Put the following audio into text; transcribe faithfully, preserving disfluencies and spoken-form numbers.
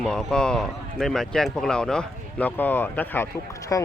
หมอก็ได้มาแจ้งพวกเราเนาะแล้วก็นักข่าวทุกช่อง